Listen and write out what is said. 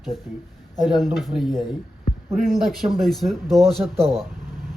ചട്ടി, അത് രണ്ടും ഫ്രീ ആയി. ഒരു ഇൻഡക്ഷൻ ബേസ് ദോശത്തവ.